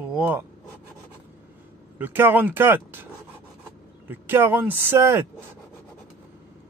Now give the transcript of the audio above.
Le 44. Le 47.